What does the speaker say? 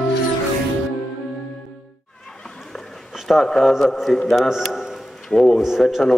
Šta kazati danas u ovom svečanom